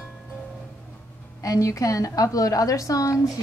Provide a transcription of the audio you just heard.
And you can upload other songs.